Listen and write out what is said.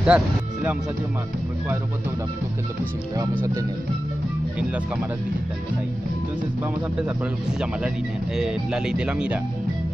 Se le vamos a llamar recuadro fotográfico, que es lo que siempre vamos a tener en las cámaras digitales ahí. Entonces vamos a empezar por lo que se llama la ley de la mirada.